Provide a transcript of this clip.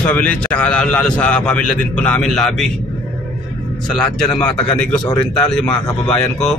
Family, tsaka lalo-lalo sa pamilya din po namin, Labi. Sa lahat dyan ng mga taga Negros Oriental, yung mga kababayan ko.